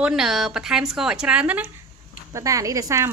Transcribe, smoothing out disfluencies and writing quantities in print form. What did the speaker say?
បន្ថែមស្ករឲ្យច្រើនទៅណាប៉ុន្តែអានេះដោយសារ។